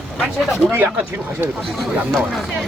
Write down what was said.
여기 약간 뒤로 가셔야 될 것 같아요. 안 나와요.